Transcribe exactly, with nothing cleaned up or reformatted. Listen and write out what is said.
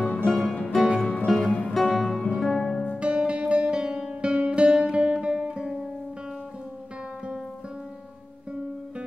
(no speech)